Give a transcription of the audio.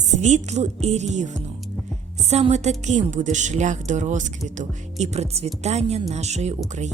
Світлу і рівну. Саме таким буде шлях до розквіту і процвітання нашої України.